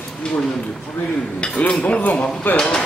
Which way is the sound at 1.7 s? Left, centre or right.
Left.